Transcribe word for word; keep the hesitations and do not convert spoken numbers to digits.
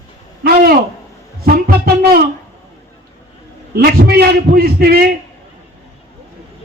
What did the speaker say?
ನಾವು ಸಂಪತ್ತನ್ನು ಲಕ್ಷ್ಮಿಯಾಗಿ ಪೂಜಿಸ್ತೀವಿ.